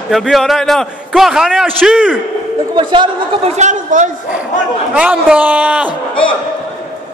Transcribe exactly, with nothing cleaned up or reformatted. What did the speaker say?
You'll be alright now. Come on, Khania, shoot! Look at my shadows, look at my shadows, boys. Handball!